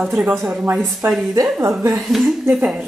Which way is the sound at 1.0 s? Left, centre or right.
Right.